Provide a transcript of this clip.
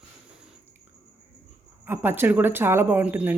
ఆ పచ్చడి కూడా చాలా బాగుంటుందండి.